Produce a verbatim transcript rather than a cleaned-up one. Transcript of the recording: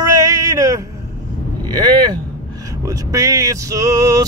Yeah, would you be so